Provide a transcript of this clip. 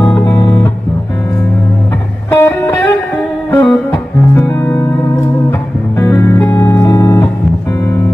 (no speech)